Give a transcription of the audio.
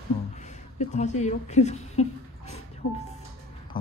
다시 이렇게 접었어.